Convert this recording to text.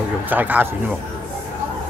又再加錢喎。